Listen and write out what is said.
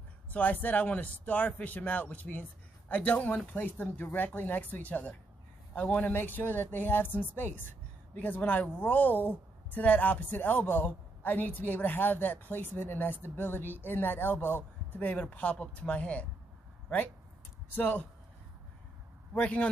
So I said I want to starfish them out, which means I don't want to place them directly next to each other. I want to make sure that they have some space, because when I roll to that opposite elbow, I need to be able to have that placement and that stability in that elbow to be able to pop up to my hand, right? So working on